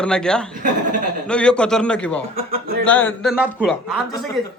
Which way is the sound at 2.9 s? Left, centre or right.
Centre.